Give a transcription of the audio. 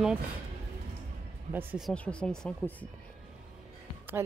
Lampe, bah, c'est 165 aussi.